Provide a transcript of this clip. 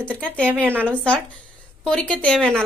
வச்சிருக்கேன். தேவையான அளவு சால்ட், பொரிக்க தேவையான.